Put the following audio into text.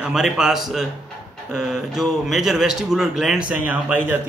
हमारे पास जो major vestibular glands हैं यहाँ पाई जाती।